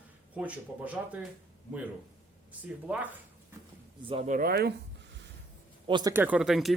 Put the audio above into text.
Хочу побажати миру. Всіх благ. Забираю. Ось таке коротеньке.